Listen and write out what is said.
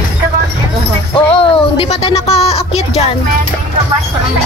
Oo, hindi pa tayo nakaakyat dyan.